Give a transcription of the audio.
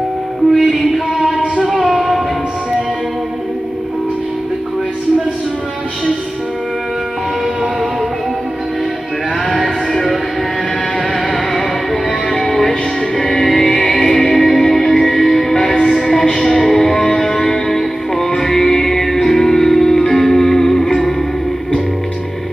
Greeting cards have all been sent. The Christmas rush is through, but I still have one wish to make, a special one for you.